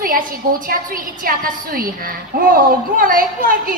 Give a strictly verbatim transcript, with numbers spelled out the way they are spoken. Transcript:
还是牛车水彼只较媠哈？哦，看来看去。